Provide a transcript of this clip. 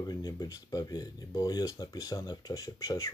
Powinni być zbawieni, bo jest napisane w czasie przeszłym.